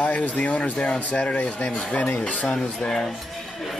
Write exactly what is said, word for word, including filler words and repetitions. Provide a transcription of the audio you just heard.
Guy who's the owner's there on Saturday. His name is Vinny. His son is there.